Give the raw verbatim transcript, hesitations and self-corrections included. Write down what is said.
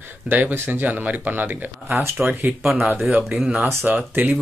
தயவு செஞ்சு அந்த மாதிரி பண்ணாதீங்க. ஆஸ்ட்ராய்டு ஹிட் பண்ணாது அப்படின்னு நாசா தெளிவு.